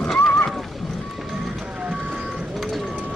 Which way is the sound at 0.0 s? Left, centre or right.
Centre.